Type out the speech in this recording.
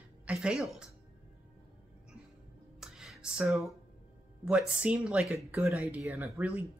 I failed. So what seemed like a good idea and a really